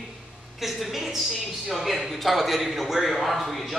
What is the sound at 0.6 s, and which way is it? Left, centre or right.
A man's voice, centre.